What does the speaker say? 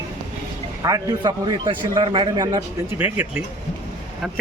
8 दिवसापूर्वी तहसीलदार मॅडम यांना त्यांची भेट घेतली आणि.